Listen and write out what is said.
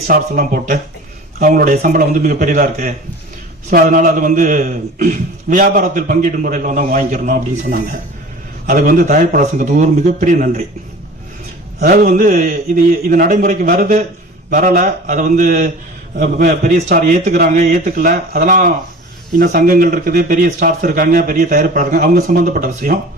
Stars எல்லாம் போட்டு அவங்களுடைய சம்பளம் வந்து மிகப்பெரியதாக இருக்குது. ஸோ அதனால் அது வந்து வியாபாரத்தில் பங்கீடு முறையில் வந்து அவங்க வாங்கிக்கிறணும் அப்படின்னு சொன்னாங்க. அதுக்கு வந்து தயாரிப்பாளர் சங்கத்துக்கு ஒரு மிகப்பெரிய நன்றி. அதாவது வந்து இது இது நடைமுறைக்கு வருது வரலை, அதை வந்து பெரிய ஸ்டார் ஏற்றுக்கிறாங்க ஏற்றுக்கல, அதெல்லாம் இன்னும் சங்கங்கள் இருக்குது, பெரிய ஸ்டார்ஸ் இருக்காங்க, பெரிய தயாரிப்பாளர் இருக்காங்க, அவங்க சம்மந்தப்பட்ட விஷயம்.